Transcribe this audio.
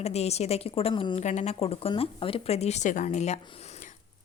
ദേശീയതയ്ക്ക് കൂടെ മുൻഗണന കൊടുക്കുമെന്ന് അവർ പ്രതീക്ഷിച്ച് കാണില്ല.